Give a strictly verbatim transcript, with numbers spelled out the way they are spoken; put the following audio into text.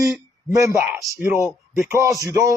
Members, you know, because you don't.